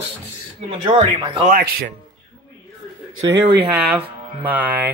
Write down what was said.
The majority of my collection. So here we have my